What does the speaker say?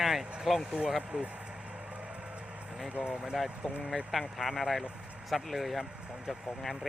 ง่ายคล่องตัวครับดู อันนี้ก็ไม่ได้ตรงในตั้งฐานอะไรหรอกซัดเลยครับของเจ้าของงานเ